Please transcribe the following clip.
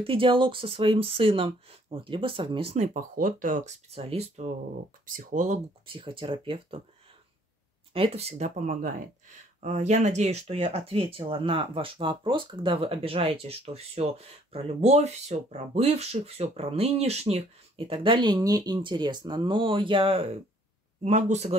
Диалог со своим сыном, вот, либо совместный поход к специалисту, к психологу, к психотерапевту. Это всегда помогает. Я надеюсь, что я ответила на ваш вопрос, когда вы обижаетесь, что все про любовь, все про бывших, все про нынешних и так далее, неинтересно. Но я могу согласиться.